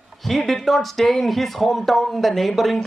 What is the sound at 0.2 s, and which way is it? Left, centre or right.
Speech, centre.